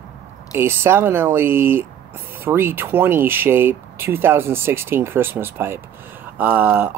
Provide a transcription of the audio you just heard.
A Savinelli 320 shape 2016 Christmas pipe.